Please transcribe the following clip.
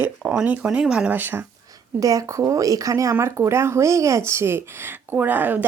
অনেক অনেক ভালোবাসা। দেখো এখানে আমার কোড়া হয়ে গেছে। কোড়া।